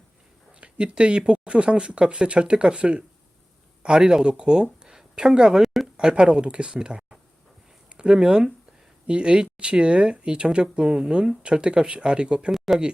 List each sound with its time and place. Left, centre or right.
0.5 s speech: centre
12.5 s speech: centre